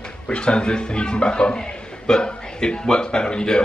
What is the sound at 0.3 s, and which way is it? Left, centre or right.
A man's voice, left.